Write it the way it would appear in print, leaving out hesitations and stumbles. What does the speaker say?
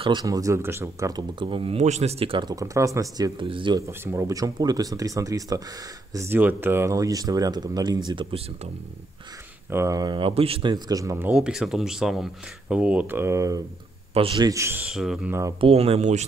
Хорошо надо сделать, конечно, карту мощности, карту контрастности, то есть сделать по всему рабочему полю, то есть на 300 на 300, сделать аналогичные варианты там, на линзе, допустим, там обычные, скажем, там, на опиксе том же самом, вот, пожечь на полной мощности.